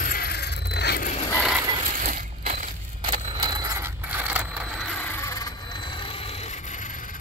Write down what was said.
(no speech)